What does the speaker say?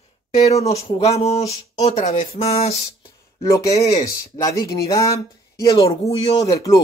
pero nos jugamos otra vez más lo que es la dignidad y el orgullo del club.